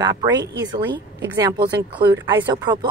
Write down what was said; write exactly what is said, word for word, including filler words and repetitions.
Evaporate easily. Examples include isopropyl.